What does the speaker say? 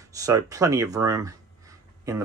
So plenty of room in the